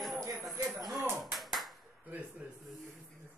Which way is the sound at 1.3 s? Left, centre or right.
Centre.